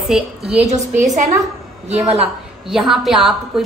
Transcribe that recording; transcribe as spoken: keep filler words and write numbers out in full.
जैसे ये जो स्पेस है ना, ये वाला, यहाँ पे आप कोई।